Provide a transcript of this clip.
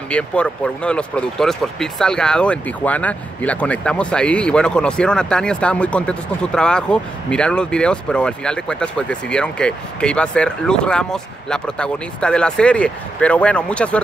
También por uno de los productores, por Pete Salgado en Tijuana, y la conectamos ahí, y bueno, conocieron a Tania, estaban muy contentos con su trabajo, miraron los videos, pero al final de cuentas pues decidieron que iba a ser Luz Ramos la protagonista de la serie. Pero bueno, mucha suerte.